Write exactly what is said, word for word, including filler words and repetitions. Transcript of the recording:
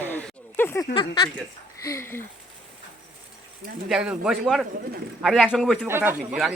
ঠিক আছে। বসে পড়। আরে একসঙ্গে বসতে কথা আছে।